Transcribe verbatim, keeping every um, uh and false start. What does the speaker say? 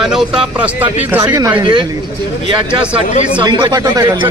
मानवता प्रस्थापित झाली पाहिजे याच्यासाठी संभाजी ब्रिगेडचं.